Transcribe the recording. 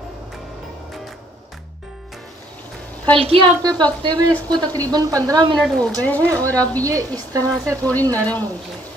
हल्की आग पे पकते हुए इसको तकरीबन 15 मिनट हो गए हैं और अब ये इस तरह से थोड़ी नरम हो गई।